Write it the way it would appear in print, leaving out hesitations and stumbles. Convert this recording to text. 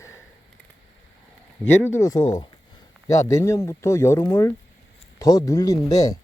예를 들어서 야, 내년부터 여름을 더 늘린대.